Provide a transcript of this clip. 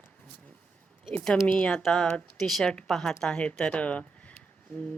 इथं मी आता T shirt पाहत आहे तर.